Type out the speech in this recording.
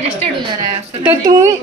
तो तू।